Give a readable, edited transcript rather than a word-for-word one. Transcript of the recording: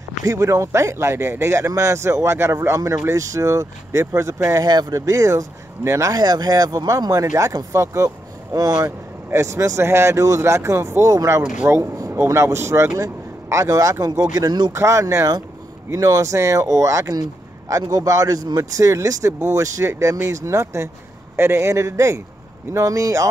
People don't think like that. They got the mindset, oh, I'm in a relationship, that person paying half of the bills, then I have half of my money that I can fuck up on expensive hairdos that I couldn't afford when I was broke or when I was struggling. I can go get a new car now, you know what I'm saying? Or I can go buy all this materialistic bullshit that means nothing at the end of the day. You know what I mean?